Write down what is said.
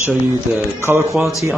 Show you the color quality.